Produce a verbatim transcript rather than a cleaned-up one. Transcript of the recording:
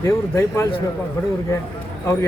ದೇವರು ದಯಪಾಲಿಸಬೇಕು ಬಡವ್ರಿಗೆ ಅವ್ರಿಗೆ.